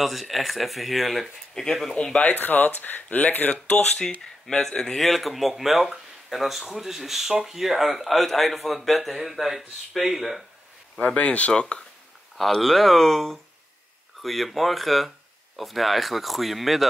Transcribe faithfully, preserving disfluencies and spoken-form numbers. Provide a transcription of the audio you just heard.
Dat is echt even heerlijk. Ik heb een ontbijt gehad. Lekkere tosti met een heerlijke mok melk. En als het goed is, is Sok hier aan het uiteinde van het bed de hele tijd te spelen. Waar ben je, Sok? Hallo. Goedemorgen. Of nee, eigenlijk goedemiddag.